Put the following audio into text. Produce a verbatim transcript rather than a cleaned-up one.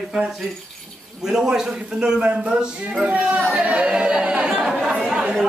Fancy. We're always looking for new members.